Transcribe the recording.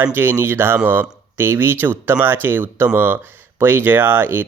निजधाम, तेवीच उत्तमाचे उत्तम, पै जया.